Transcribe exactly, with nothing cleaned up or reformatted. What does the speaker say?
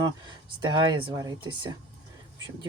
встигає зваритися. В общем,